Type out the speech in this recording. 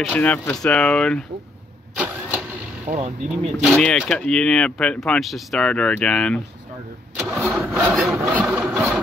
Episode. Hold on. Do you need me to? You need to punch the starter again. Punch the starter.